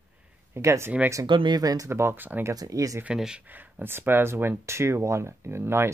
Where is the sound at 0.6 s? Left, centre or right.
Right.